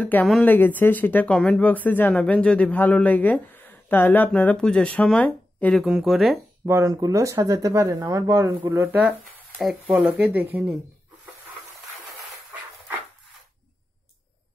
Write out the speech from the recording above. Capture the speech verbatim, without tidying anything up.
কেমন লেগেছে সেটা কমেন্ট বক্সে জানাবেন। যদি ভালো লাগে তাহলে আপনারা পুজোর সময় এরকম করে বরণকুলো সাজাতে পারেন। আমার বরণকুলোটা এক পলকে দেখে নিন।